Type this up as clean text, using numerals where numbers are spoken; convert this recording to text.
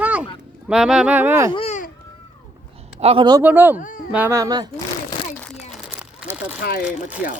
มามามามา เอาขนมขนมมามามา มาแต่ไทยมาเที่ยว。